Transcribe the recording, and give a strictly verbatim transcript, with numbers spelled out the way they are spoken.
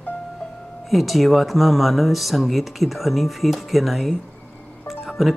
ये जीवात्मा मानो इस संगीत की ध्वनि फीत के नाई अपने।